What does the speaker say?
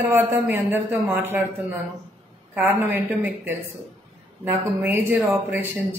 తర్వాత మీ అందరితో మాట్లాడుతున్నాను. కారణం ఏంటో మీకు తెలుసు. నాకు మేజర్ ఆపరేషన్.